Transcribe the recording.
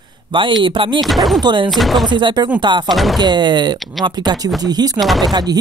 Vai, pra mim aqui perguntou, né? Não sei se pra vocês vai perguntar, falando que é um aplicativo de risco, né? Um APK de risco.